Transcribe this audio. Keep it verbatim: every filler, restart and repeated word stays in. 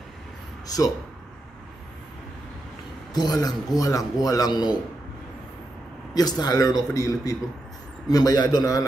So, go along, go along, go along now. You start learning how to deal with people. Remember, you done an